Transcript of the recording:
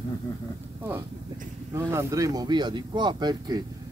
Non andremo via di qua perché?